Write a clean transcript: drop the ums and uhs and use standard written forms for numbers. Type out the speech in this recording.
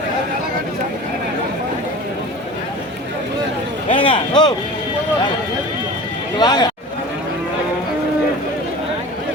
வேணுங்க. ஓ, வாங்க.